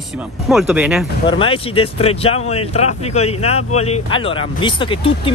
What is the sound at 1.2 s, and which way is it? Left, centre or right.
Speech, centre.